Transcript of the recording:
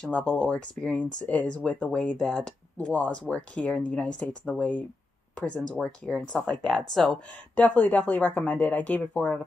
Level or experience is with the way that laws work here in the United States and the way prisons work here and stuff like that. So definitely, definitely recommend it. I gave it 4 out of